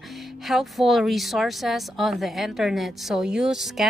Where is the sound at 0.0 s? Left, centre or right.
Centre.